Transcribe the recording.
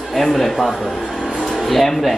Emre, pardon. Emre.